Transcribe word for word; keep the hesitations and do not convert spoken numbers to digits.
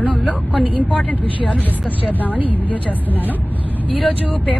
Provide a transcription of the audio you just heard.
తరుణంలో కొన్ని ఇంపార్టెంట్ విషయాలు డిస్కస్ చేద్దామని ఈ వీడియో చేస్తున్నాను. ఈ రోజు.